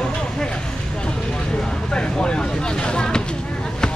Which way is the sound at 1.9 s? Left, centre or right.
Left.